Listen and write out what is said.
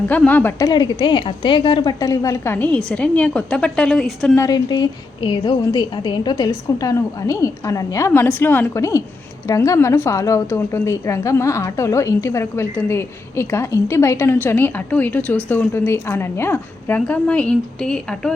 రంగమ్మ బట్టలు అడిగితే అత్తయ్య గారు బట్టలు ఇవ్వాలి కానీ శరణ్య కొత్త బట్టలు ఇస్తున్నారేంటి, ఏదో ఉంది, అదేంటో తెలుసుకుంటాను అని అనన్య మనసులో అనుకుని రంగమ్మను ఫాలో అవుతూ ఉంటుంది. రంగమ్మ ఆటోలో ఇంటి వరకు వెళ్తుంది. ఇక ఇంటి బయట నుంచొని అటు ఇటు చూస్తూ ఉంటుంది. అనన్య రంగమ్మ ఇంటి అటో.